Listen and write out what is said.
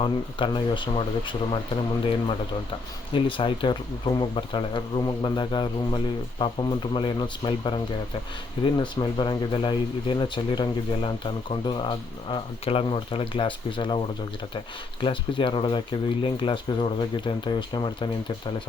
ಅವ್ನು ಕರ್ಣ ಯೋಚನೆ ಮಾಡೋದಕ್ಕೆ ಶುರು ಮಾಡ್ತಾನೆ, ಮುಂದೆ ಏನು ಮಾಡೋದು ಅಂತ. ಇಲ್ಲಿ ಸಾಹಿತ್ಯ ರೂಮಿಗೆ ಬರ್ತಾಳೆ. ರೂಮಿಗೆ ಬಂದಾಗ ರೂಮಲ್ಲಿ ಪಾಪಮ್ಮನ ರೂಮಲ್ಲಿ ಏನೋ ಸ್ಮೆಲ್ ಬರೋಂಗೆ ಇರುತ್ತೆ. ಇದೇನು ಸ್ಮೆಲ್ ಬರೋಂಗಿದೆಯಲ್ಲ, ಇದೇನೋ ಚೆಲ್ಲಿರಂಗಿದೆಯಲ್ಲ ಅಂತ ಅಂದ್ಕೊಂಡು ಕೆಳಗೆ ನೋಡ್ತಾಳೆ. ಗ್ಲಾಸ್ ಪೀಸ್ ಎಲ್ಲ ಒಡೆದೋಗಿರುತ್ತೆ. ಗ್ಲಾಸ್ ಪೀಸ್ ಯಾರು ಹೊಡೆದಾಕಿದ್ದು, ಇಲ್ಲಿ ಹೆಂಗೆ ಗ್ಲಾಸ್ ಪೀಸ್ ಒಡೆದೋಗಿದೆ ಅಂತ ಯೋಚನೆ ಮಾಡ್ತಾ ನಿಂತಿರ್ತಾಳೆ.